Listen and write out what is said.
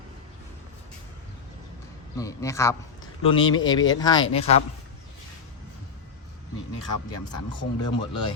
นี่นี่ครับ รุ่นนี้มี ABS ให้นี่ครับ นี่นี่ครับเหลี่ยมสันคงเดิมหมดเลย